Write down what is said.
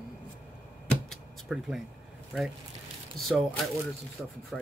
It's pretty plain, right? So I ordered some stuff from